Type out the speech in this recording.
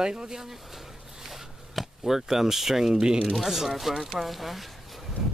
Work them string beans.